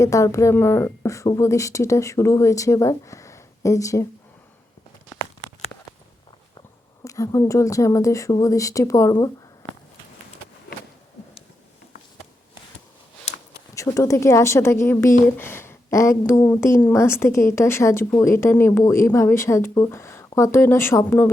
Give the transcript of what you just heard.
তারপরে আমার শুভ দৃষ্টিটা শুরু হয়েছে এবার। এই যে এখন চলছে আমাদের শুভ দৃষ্টি পর্ব। ছোট থেকে আশা থাকে বিয়ের 1, 2, 3 মাস থেকে এটা সাজবো, এটা নেব, এভাবে সাজবো, কতই না স্বপ্ন।